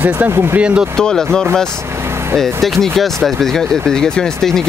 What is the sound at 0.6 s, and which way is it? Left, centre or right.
Speech, centre.